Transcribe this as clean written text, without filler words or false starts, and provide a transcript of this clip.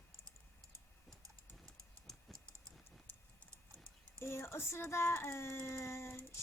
O sırada.